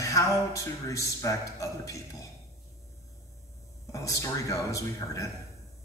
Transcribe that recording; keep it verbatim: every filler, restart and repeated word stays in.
How to respect other people. Well, the story goes, we heard it.